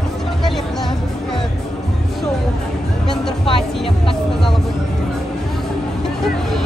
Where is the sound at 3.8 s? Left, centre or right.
Left.